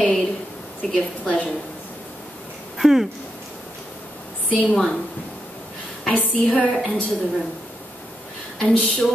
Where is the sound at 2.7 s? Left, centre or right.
Centre.